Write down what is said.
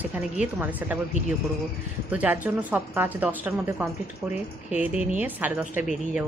সেখানে গিয়ে তোমাদের সাথে আবার ভিডিও করব। তো যার জন্য সব কাজ 10টার মধ্যে কমপ্লিট করে খেয়ে দিয়ে নিয়ে 10:30টায় বেরিয়ে যাব।